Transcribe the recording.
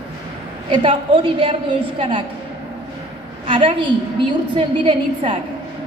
Eta hori behar du euskarak. Haragi bihurtzen diren hitzak.